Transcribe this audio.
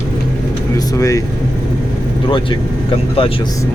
Плюсовий дротик Контачес.